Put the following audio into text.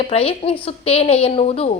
ಪ್ರಯತ್ನಿಸುತ್ತೇನೆ ಎನ್ನುವುದು.